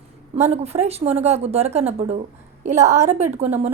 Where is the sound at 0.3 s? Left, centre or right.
Right.